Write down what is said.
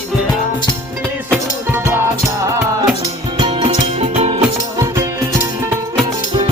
লিচুর বাগানে।